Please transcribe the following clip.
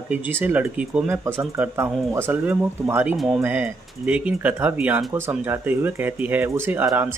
कि जिसे लड़की को मैं पसंद करता हूँ असल में वो तुम्हारी मॉम है। लेकिन कथा वियान को समझाते हुए कहती है उसे आराम से।